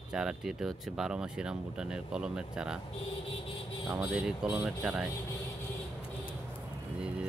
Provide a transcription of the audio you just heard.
চারাটি এটা হচ্ছে 12 মাসি রামবুটানের কলমের চারা। আমাদের এই কলমের চারায়।